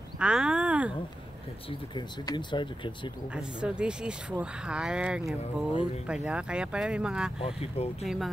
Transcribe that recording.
Ah! You can sit inside, you can sit over. Ah, so this is for hiring a boat hiring. Pala. Kaya pala may mga Party boat. May mga